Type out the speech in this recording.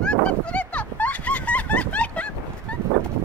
なんか釣れた。